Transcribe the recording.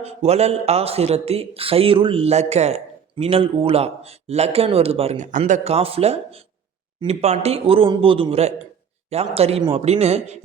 வலல் ஆஹிரத்தி ஹைருல் லக மினல் ஊலா, லக்கன்னு வருது பாருங்கள், அந்த காஃபில் நிப்பாட்டி ஒரு 9 முறை யா கரீமு அப்படின்னு.